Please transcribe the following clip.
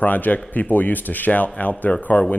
Project, people used to shout out their car windows.